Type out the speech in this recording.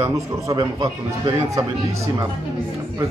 L'anno scorso abbiamo fatto un'esperienza bellissima.